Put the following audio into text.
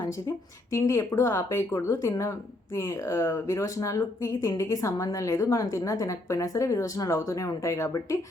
మంచిది. తిండి ఎప్పుడూ ఆపేయకూడదు. తిన్న విరోచనాలకి తిండికి సంబంధం లేదు. మనం తిన్నా తినకపోయినా సరే విరోచనాలు అవుతూనే ఉంటాయి కాబట్టి.